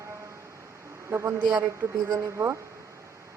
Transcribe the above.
লবণ দিয়ে আর একটু ভেজে নেব।